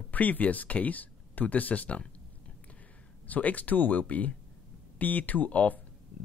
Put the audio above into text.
Previous case to this system. So x2 will be d2 of